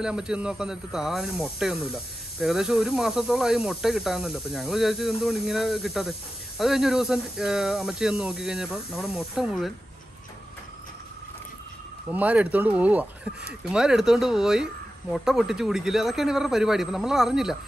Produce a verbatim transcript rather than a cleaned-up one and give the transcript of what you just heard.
അമ്മച്ചി എന്ന് നോക്കാൻ നേരത്ത് താറാവിന് മുട്ടയൊന്നുമില്ല. ഏകദേശം ഒരു മാസത്തോളമായി മുട്ട കിട്ടാമെന്നില്ല. അപ്പം ഞങ്ങൾ വിചാരിച്ചത് എന്തുകൊണ്ട് ഇങ്ങനെ കിട്ടാതെ. അത് കഴിഞ്ഞ ഒരു ദിവസം അമ്മച്ചി എന്ന് നോക്കിക്കഴിഞ്ഞപ്പം നമ്മുടെ മുട്ട മുഴുവൻ ഉമ്മാരെടുത്തോണ്ട് പോവുക. ഇവന്മാരെടുത്തോണ്ട് പോയി മുട്ട പൊട്ടിച്ച് കുടിക്കില്ല, അതൊക്കെയാണ് ഇവരുടെ പരിപാടി. അപ്പം നമ്മൾ അറിഞ്ഞില്ല.